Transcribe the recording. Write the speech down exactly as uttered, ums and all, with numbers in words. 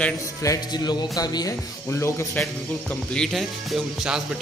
Flat जिन लोगों का भी है उन लोगों के फ्लैट बिल्कुल कंप्लीट है। ये उनचास बटे।